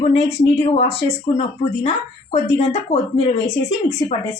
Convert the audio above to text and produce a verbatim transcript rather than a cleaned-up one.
ఇప్పుడు నెక్స్ట్ నీట్గా వాష్ చేసుకున్న పుదీనా, కొద్దిగంత కొత్తిమీర వేసేసి మిక్సీ పట్టేసుకో.